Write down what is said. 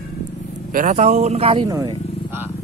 Ora tau nang kali no. Ah.